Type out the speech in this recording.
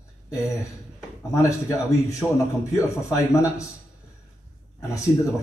I managed to get a wee shot on her computer for 5 minutes, and I seen that they were